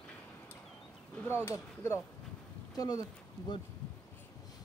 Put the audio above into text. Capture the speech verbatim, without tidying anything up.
इधर आओ, उधर इधर आओ, चलो उधर, गुड।